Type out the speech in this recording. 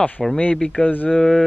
For me because